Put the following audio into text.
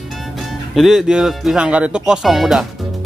Jadi di sanggar itu kosong udah.